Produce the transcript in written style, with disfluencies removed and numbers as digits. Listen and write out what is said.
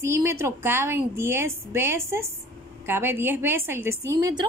Decímetro cabe en 10 veces, cabe 10 veces el decímetro.